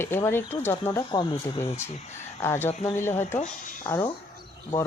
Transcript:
এবার একটু যত্নটা কম নিতে পেরেছি, আর যত্ন নিলে হয়তো আরও বড়।